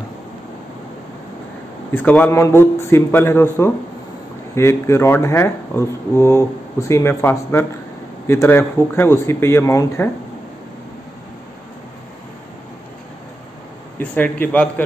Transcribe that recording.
इसका wall mount बहुत simple है दोस्तों, एक रॉड है और वो उसी में फास्टनर की तरह एक हुक है, उसी पे ये माउंट है। इस साइड की बात करें।